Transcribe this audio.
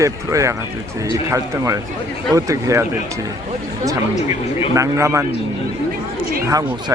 풀어야 될지, 이 갈등을 어떻게 해야 될지 참 난감한 한국 사회.